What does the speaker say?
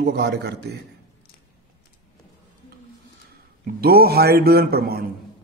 का कार्य करते हैं। दो हाइड्रोजन परमाणु।